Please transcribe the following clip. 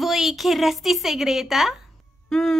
Vuoi che resti segreta?